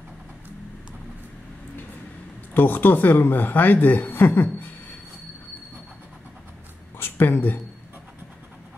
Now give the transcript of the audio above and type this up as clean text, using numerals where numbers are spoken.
Το 8 θέλουμε, άιντε. 25.